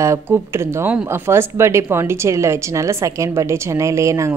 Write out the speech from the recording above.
கூப்பிட்டுருந்தோம். First birthday பாண்டிச்சேரியில் வச்சனால second birthday சென்னையிலேயே நாங்கள்.